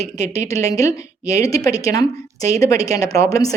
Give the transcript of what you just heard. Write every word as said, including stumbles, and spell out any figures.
കിട്ടിയിട്ടില്ലെങ്കിൽ എഴുതി പഠിക്കണം. ചെയ്ത് പഠിക്കേണ്ട പ്രോബ്ലംസ്.